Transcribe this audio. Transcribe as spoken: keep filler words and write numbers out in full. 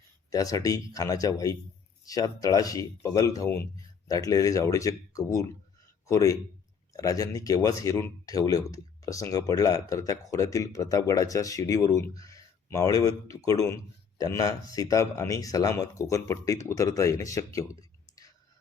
त्यासाठी खानाच्या वाईच्या तळाशी पगल धावून दाटलेले जावळीचे कबूल खोरे राजांनी केव्हाच हेरून ठेवले होते. प्रसंग पडला तर त्या खोऱ्यातील प्रतापगडाच्या शिडीवरून मावळेकडून त्यांना सीताब आणि सलामत कोकणपट्टीत उतरता येणे शक्य होते.